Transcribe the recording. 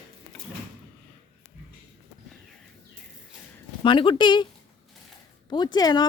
മണിക്കുട്ടി പൂച്ചയെ.